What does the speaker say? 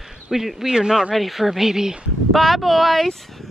We are not ready for a baby. Bye, boys.